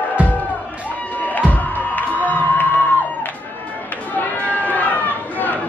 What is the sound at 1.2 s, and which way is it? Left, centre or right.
Music, left.